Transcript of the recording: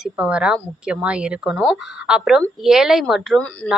வாசிப்பவராக முக்கியமாக இருக்கணும். அப்புறம் ஏழை மற்றும்.